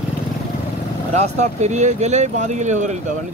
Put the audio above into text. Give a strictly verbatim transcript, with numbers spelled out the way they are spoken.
রাস্তা পেরিয়ে গেলেই বাঁ দিকে ধরে নিতে হবে।